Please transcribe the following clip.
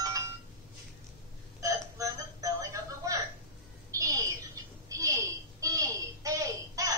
Let's learn the spelling of the word. Peace. P-E-A-S.